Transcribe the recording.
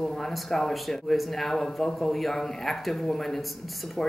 On a scholarship, who is now a vocal, young, active woman in support.